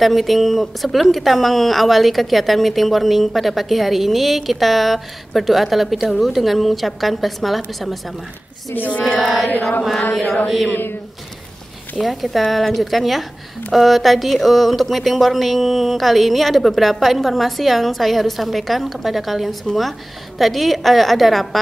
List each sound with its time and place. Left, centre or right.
0.0 s a woman's voice: centre
9.2 s a woman's voice: centre
9.5 s chant: left
10.1 s a woman's voice: centre
10.7 s speech: left
12.0 s a woman's voice: centre